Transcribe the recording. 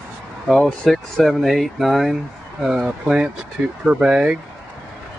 6, 7, 8, 9 plants per bag.